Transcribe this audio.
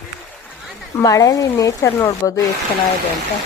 ಮಳೆಯಲ್ಲಿ ನೇಚರ್ ನೋಡ್ಬೋದು ಎಷ್ಟು ಚೆನ್ನಾಗಿದೆ ಅಂತ.